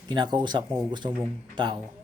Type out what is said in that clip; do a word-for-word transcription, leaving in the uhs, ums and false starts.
Kinakausap mo, gusto mong tao.